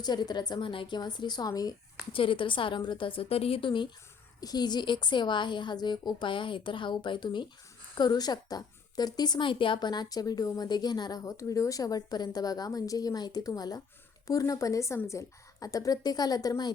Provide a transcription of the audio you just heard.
चरित्राचं म्हणा किंवा श्री स्वामी चरित्र सारामृताचं, तरीही तुम्ही ही जी एक सेवा आहे, हा जो एक उपाय आहे, तर हा उपाय तुम्ही करू शकता. तर तीच माहिती आपण आजच्या व्हिडिओमध्ये घेणार आहोत. व्हिडिओ शेवटपर्यंत बघा, म्हणजे ही माहिती तुम्हाला पूर्णपणे समजेल. आता प्रत्येकाला तर माहिती.